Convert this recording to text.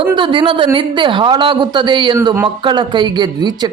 ಒಂದು ದಿನದ ನಿದ್ದೆ ಹಾಳಾಗುತ್ತದೆ ಎಂದು ಮಕ್ಕಳ ಕೈಗೆ.